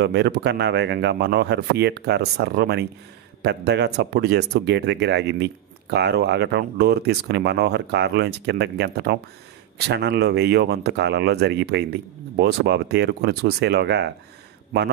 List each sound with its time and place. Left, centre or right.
0.0 s speech: right